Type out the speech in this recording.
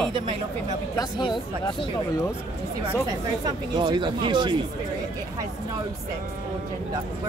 Either male or female because he That's hers. is like That's not spirit. yours. Do you see what I'm saying? So if something is No, he's a he, she. Spirit, it has no sex or gender.